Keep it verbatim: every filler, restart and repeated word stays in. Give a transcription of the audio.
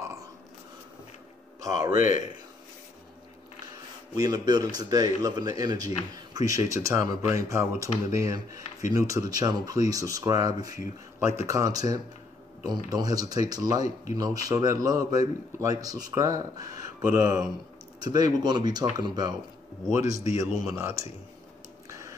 Pare. We in the building today, loving the energy. Appreciate your time and brain power tuning in. If you're new to the channel, please subscribe. If you like the content, don't don't hesitate to like, you know, show that love, baby. Like, subscribe. But um, today we're gonna be talking about what is the Illuminati.